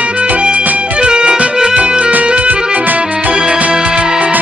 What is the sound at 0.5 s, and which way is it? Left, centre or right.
Music, right.